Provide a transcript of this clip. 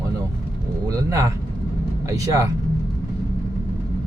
Ano, uulan na. Ay siya.